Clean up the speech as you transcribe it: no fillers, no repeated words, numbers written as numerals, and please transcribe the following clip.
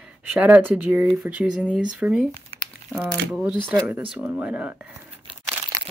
Shout out to Jiri for choosing these for me. But we'll just start with this one, why not?